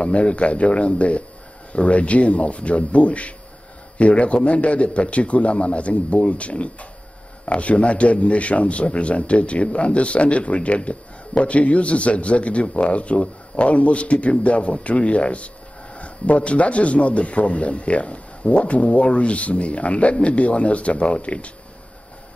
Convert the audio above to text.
America during the regime of George Bush. He recommended a particular man, I think Bolton, as United Nations representative, and the Senate rejected. But he used his executive powers to almost keep him there for 2 years. But that is not the problem here. What worries me, and let me be honest about it,